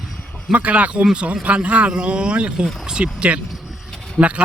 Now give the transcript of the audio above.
มกราคม 2567 นะครับ